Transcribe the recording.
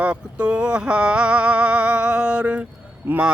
রক্তহার।